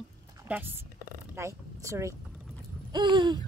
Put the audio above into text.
Best. Bye. Sorry.